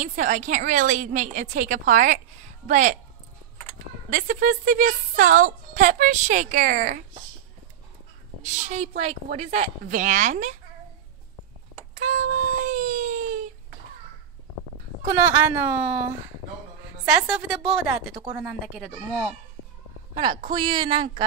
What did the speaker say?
So I can't really take apart, but this is supposed to be a salt pepper shaker. Shaped like, what is that? Van? かわいい。このSouth of the Border ってところなんだけれども、ほら、こういうなんか、